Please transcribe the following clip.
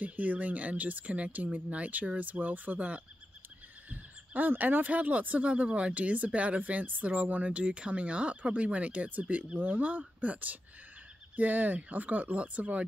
Healing and just connecting with nature as well for that. And I've had lots of other ideas about events that I want to do coming up, probably when it gets a bit warmer. But yeah, I've got lots of